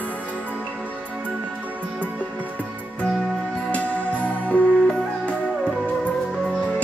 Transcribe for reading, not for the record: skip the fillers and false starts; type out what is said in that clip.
(no speech)